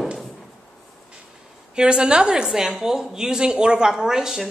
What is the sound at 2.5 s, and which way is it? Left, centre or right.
A woman's voice, centre.